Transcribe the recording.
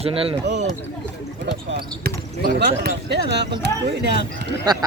Personal, no? Oo. Kaya nga, pag uwi na.